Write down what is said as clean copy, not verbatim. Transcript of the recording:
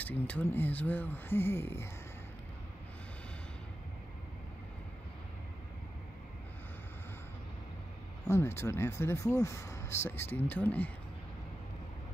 1620 as well. Hey, hey. On the 20th of the 4th, 1620.